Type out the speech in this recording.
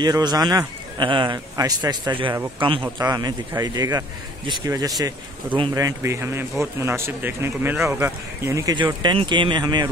ये रोज़ाना आहिस्ता आहिस्ता जो है वो कम होता हमें दिखाई देगा, जिसकी वजह से रूम रेंट भी हमें बहुत मुनासिब देखने को मिल रहा होगा। यानी कि जो 10K में हमें।